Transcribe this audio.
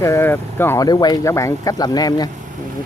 Cơ hội để quay cho các bạn cách làm nem nha.